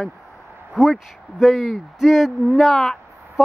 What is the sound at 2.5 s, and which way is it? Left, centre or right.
Speech, centre.